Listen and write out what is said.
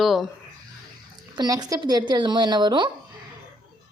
இப்போ next step இதை எடுத்து எழுதும்போது என்ன வரும்?